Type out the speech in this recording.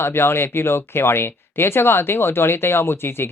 အပြောင်းအလဲပြုလုပ်ခဲ့ပါတယ်။ဒီအချက်ကအသင်းကိုအတော်လေးသက်ရောက်မှုကြီးစေ